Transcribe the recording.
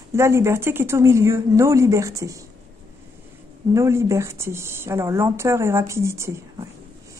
La liberté qui est au milieu, nos libertés. Nos libertés. Alors, lenteur et rapidité. Ouais.